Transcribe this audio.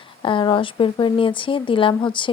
রস বের করে নিয়েছি। দিলাম হচ্ছে।